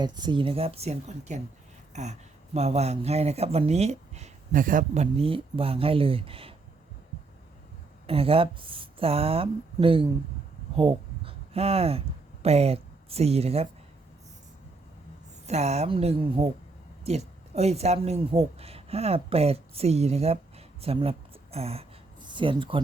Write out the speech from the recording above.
84นะครับเซียนขอนแก่น มาวางให้นะครับ วันนี้ นะครับ วันนี้วางให้เลย นะครับ316584นะครับ3167เอ้ย316584นะครับสำหรับ เซียนขอน